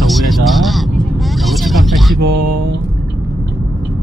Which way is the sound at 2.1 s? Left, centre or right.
Right.